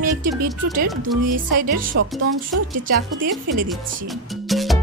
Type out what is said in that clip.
আমি একটি বিটরুটের দুই সাইডের শক্ত অংশ একটি চাকু দিয়ে ফেলে দিচ্ছি।